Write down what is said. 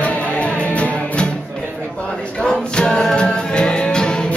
Everybody's gone surfing.